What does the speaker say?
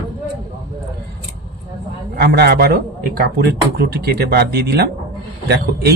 আমরা আবারও এই কাপড়ের টুকরোটি কেটে বাদ দিয়ে দিলাম। দেখো, এই